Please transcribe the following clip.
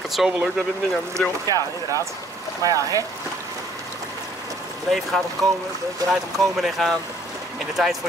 Ik had zoveel leuke herinneringen aan die bril. Ja, inderdaad. Maar ja, hè. Het leven gaat om komen, het draait om komen en gaan. En de tijd voor